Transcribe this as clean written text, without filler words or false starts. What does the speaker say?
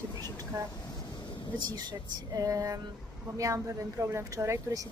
Się troszeczkę wyciszyć, bo miałam pewien problem wczoraj, który się